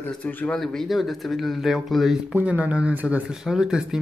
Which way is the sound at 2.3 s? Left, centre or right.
Right.